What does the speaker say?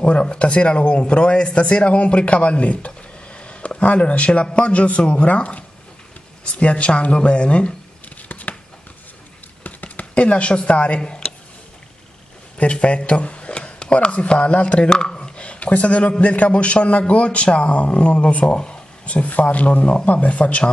Ora stasera lo compro, stasera compro il cavalletto. Allora ce l'appoggio sopra, schiacciando bene, e lascio stare. Perfetto. Ora si fa le altre due. Questa del cabochon a goccia non lo so se farlo o no. Vabbè, facciamo.